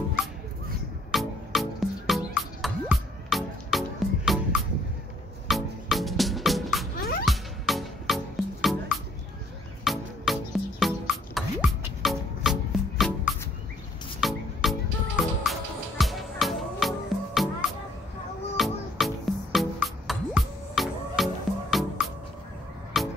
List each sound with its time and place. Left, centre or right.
1.1 s music: centre
7.0 s music: left
7.2 s music: centre